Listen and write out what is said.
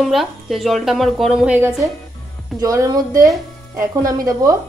তোমরা যে জলটা আমার গরম হয়ে গেছে, জলের মধ্যে এখন আমি দেবো।